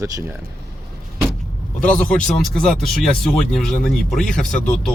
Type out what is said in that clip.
Зачиняємо. Одразу хочеться вам сказати, що я сьогодні вже на ній проїхався до того.